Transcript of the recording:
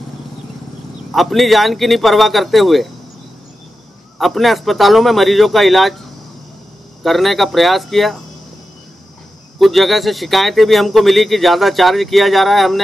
अपनी जान की नहीं परवाह करते हुए अपने अस्पतालों में मरीजों का इलाज करने का प्रयास किया। कुछ जगह से शिकायतें भी हमको मिली कि ज़्यादा चार्ज किया जा रहा है। हमने।